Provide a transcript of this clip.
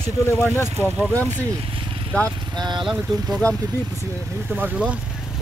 Schedule awareness program si dak alanglitum program kebi pusi nelitum arjulong.